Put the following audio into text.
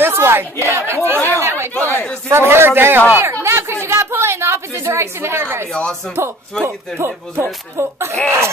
This way. Yeah, pull down. That way, pull it. From here down. Here, no, because you got to pull it in the opposite direction the hair goes. Be awesome. Pull, pull, pull, pull, pull.